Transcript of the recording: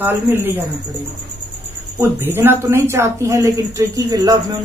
में ले जाना पड़ेगा। वो भेजना तो नहीं चाहती हैं, लेकिन ट्रिकी के लव में।